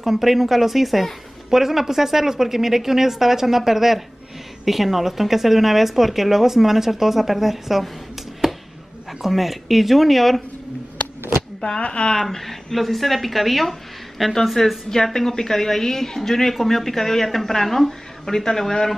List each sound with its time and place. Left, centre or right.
0.0 s a woman's voice: centre
9.2 s speech: centre
11.8 s speech: left
12.2 s speech: centre
14.6 s speech: centre